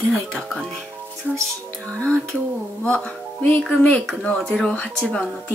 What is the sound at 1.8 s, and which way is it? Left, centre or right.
Speech, centre.